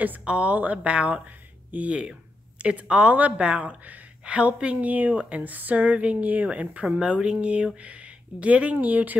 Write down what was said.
It's all about you. It's all about helping you and serving you and promoting you, getting you to